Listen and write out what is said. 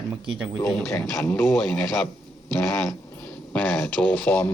เมื่อกี้จากวิทยุ ลงแข่งขันด้วยนะครับนะฮะ แม่โชว์ฟอร์ม